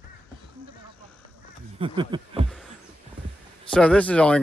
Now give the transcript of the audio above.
So this is only